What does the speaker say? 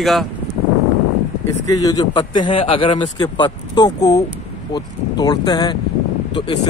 इसके ये जो पत्ते हैं, अगर हम इसके पत्तों को तोड़ते हैं तो इससे।